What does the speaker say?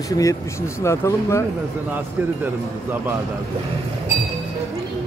Şimdi 70'insini atalım da. Ben sana asker ederim sabaha kadar.